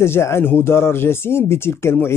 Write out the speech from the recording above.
نتج عنه ضرر جسيم بتلك المعدات.